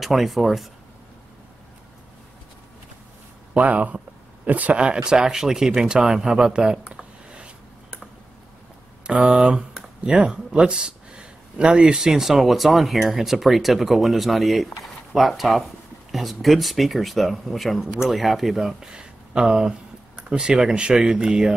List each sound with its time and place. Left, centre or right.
0.0 s speech: centre
3.5 s speech: right
4.7 s speech: centre
7.2 s a sound: right
9.0 s speech: right
12.1 s speech: centre
18.8 s speech: centre